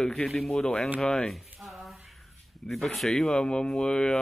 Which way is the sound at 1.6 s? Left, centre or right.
Centre.